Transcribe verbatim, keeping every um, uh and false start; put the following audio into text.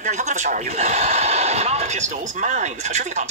Barry, how good of a shot are you? Not pistols, mines. A trivia contest.